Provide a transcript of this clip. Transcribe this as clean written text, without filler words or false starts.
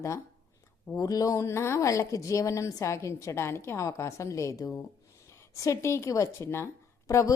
ఊర్లో ఉన్నా వాళ్ళకి జీవనం సాగించడానికి అవకాశం లేదు. సిటీకి వచ్చిన.